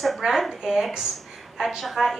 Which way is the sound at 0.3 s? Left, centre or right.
Centre.